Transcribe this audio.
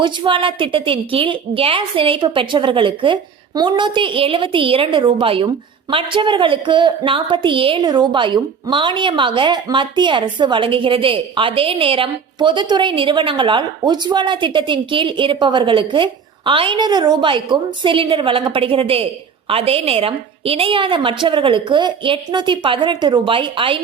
உஜ்வாலா திட்டத்தின் கீழ் கேஸ் இணைப்பு பெற்றவர்களுக்கு 372 ரூபாயும் மற்றவர்களுக்கு 47 ரூபாயும் மானியமாக மத்திய அரசு வழங்குகிறது. அதே நேரம் பொதுத்துறை நிறுவனங்களால் உஜ்வாலா திட்டத்தின் கீழ் இருப்பவர்களுக்கு 500 ரூபாய்க்கும் சிலிண்டர் வழங்கப்படுகிறது. அதே நேரம் இணையாத மற்றவர்களுக்கு 818 ரூபாய்.